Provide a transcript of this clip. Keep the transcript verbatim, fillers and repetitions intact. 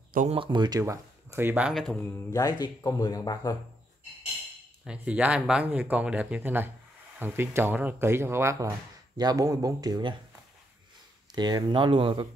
Tốn mất mười triệu bạc khi bán cái thùng giấy chỉ có mười ngàn bạc thôi. Đấy, thì giá em bán như con đẹp như thế này, hàng tiếng tròn rất là kỹ cho các bác là giá bốn mươi bốn triệu nha. Thì em nói luôn là.